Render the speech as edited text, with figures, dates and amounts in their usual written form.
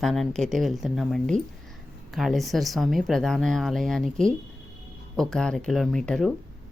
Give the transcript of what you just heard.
స్థానానికి అయితే వెళ్తున్నామండి. కాళేశ్వర స్వామి ప్రధాన ఆలయానికి ఒక అర కిలోమీటరు.